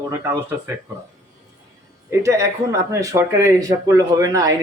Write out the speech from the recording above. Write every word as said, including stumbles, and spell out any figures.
ওনার কাগজটা চেক করা। এটা এখন আপনার সরকারের হিসাব করলে হবে না, আইন।